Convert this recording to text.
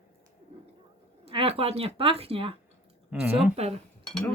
A jak ładnie pachnie. Super. No.